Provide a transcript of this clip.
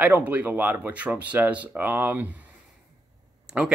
I don't believe a lot of what Trump says. Okay.